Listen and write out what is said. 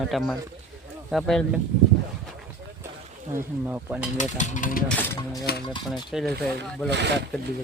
આટા મારે. પાયલબેન, મારા પપ્પાને બેઠા. એટલે પણ શૈલેષભાઈ બ્લોક સ્ટાર્ટ કરી દીધો.